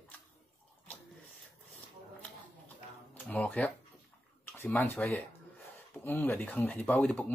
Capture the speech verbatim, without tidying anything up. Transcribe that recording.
ꯃꯣꯔꯣꯛꯁꯦ ꯁꯤ ꯃꯥꯅ ꯁ꯭ꯋꯥꯏꯁꯦ ꯄꯨꯛꯅꯤꯡꯒꯗꯤ ꯈꯪꯗꯦ, ꯍꯧꯖꯤꯛ ꯐꯥꯎꯒꯤꯗꯤ ꯄꯨꯛ।